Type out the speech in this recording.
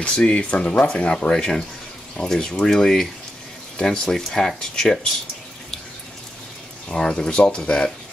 You can see from the roughing operation, all these really densely packed chips are the result of that.